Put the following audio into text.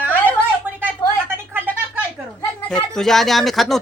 होय, होय. कोणी काय हाताने खाल्लं का काय करून? लग्नाच्या हे तुझ्या आधी आम्ही खात नव्हतो.